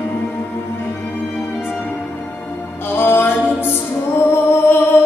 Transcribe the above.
I am strong.